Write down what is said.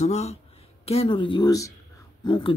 الصناعة can reduce ممكن.